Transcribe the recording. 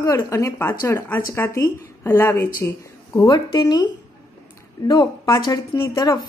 આગળ અને પાછળ આંચકાથી હલાવે છે. ઘુવડ તેની ડોક પાછળની તરફ.